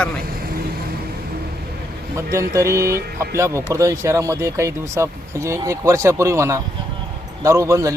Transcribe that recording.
नाही. मध्यंतरी आपल्या भोकरदन शहरामध्ये काही दिवसा, म्हणजे एक वर्षापूर्वी म्हणा, दारू बंद झाली.